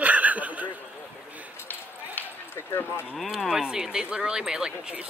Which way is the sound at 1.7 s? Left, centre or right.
Left.